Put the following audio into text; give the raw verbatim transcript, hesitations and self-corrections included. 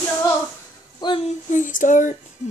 Yo, when we start.